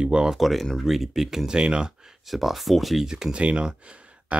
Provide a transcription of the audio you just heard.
Well, I've got it in a really big container. It's about a 40-litre container.